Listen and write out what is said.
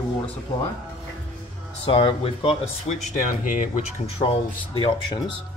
Water supply. So we've got a switch down here which controls the options.